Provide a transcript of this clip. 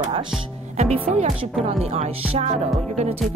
Brush, and before you actually put on the eyeshadow, you're going to take